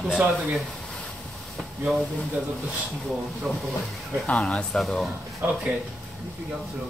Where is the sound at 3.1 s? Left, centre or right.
Centre.